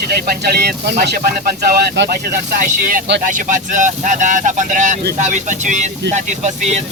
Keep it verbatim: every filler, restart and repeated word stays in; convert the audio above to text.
पंचेचाळीस, पंचेचाळीस, पाचशे पन्नास, पंचावन्न, पाचशे साठ, सहाशे, सहाशे पाच, सहा, दहा, सहा पंधरा, सहा वीस, पंचवीस, सहा तीस, पस्तीस.